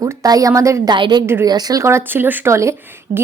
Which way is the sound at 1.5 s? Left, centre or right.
Right.